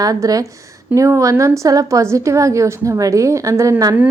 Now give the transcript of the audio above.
ಆದರೆ ನೀವು ಒಂದೊಂದು ಸಲ ಪಾಸಿಟಿವ್ ಆಗಿ ಯೋಚನೆ ಮಾಡಿ. ಅಂದರೆ ನನ್ನ.